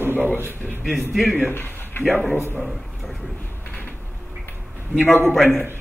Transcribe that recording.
Удовольствие, безделье, я просто, так сказать, не могу понять.